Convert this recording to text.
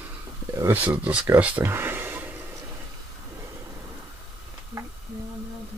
Yeah, this is disgusting.